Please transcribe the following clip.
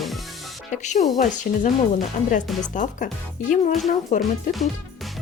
Якщо у вас ще не замовлена адресна доставка, її можна оформити тут.